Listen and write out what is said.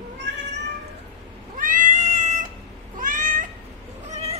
(no speech)